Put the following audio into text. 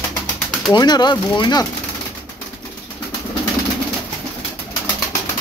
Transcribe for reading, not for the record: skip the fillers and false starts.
Oynar abi, bu oynar.